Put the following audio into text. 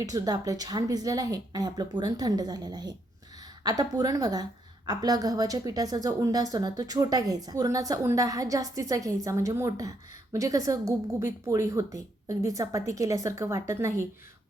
पीठसुद्धा आपलं छान भिजलेलं आहे आणि आपलं पुरण थंड झालेलं आहे. आता पुरण बघा, आपला गव्हाच्या पिठाचा जो उंडा असतो ना तो छोटा घ्यायचा, पुरणाचा उंडा हा जास्तीचा घ्यायचा, म्हणजे मोठा, म्हणजे कसं गुबगुबीत पोळी होते, अगदी चपाती केल्यासारखं वाटत नाही.